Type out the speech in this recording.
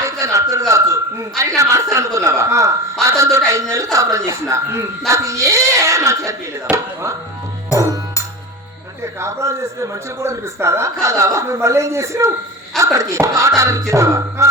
నత్తడు కావచ్చు అని నా మనసు అనుకున్నావా? అతనితో 5 నెలలు కాపురం చేసిన, నాకు ఏ మంచి అనిపించలేదమ్మా. అంటే కాపురాలు చేస్తే మంచిగా కూడా అనిపిస్తాదా? కాదావా? నువ్వు మళ్ళీ ఏం చేసినావు? అక్కడికి ఆటాలు ఇచ్చినావా?